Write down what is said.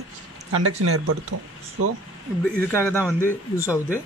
Conduction ஏற்படுத்தும். So இப்படி இதுக்காக தான் வந்து யூஸ் ஆகுது.